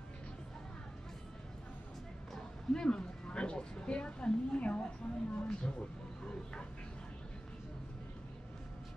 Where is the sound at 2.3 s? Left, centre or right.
Centre.